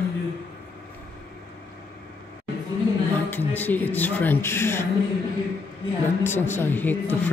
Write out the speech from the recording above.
I can see it's French, but since I hate the